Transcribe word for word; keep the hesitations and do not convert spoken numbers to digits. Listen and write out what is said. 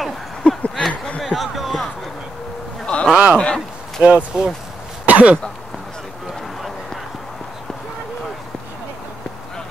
Matt, come in, I'll go up. Wow. Yeah, it's four.